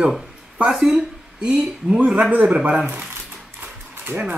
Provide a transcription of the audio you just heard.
Fácil y muy rápido de preparar. Vean.